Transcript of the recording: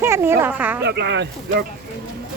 แค่นี้เหรอคะ เรียบร้อย